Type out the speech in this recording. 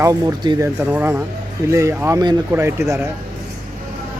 ಯಾವ ಮೂರ್ತಿ ಇದೆ ಅಂತ ನೋಡೋಣ. ಇಲ್ಲಿ ಆಮೆಯನ್ನು ಕೂಡ ಇಟ್ಟಿದ್ದಾರೆ.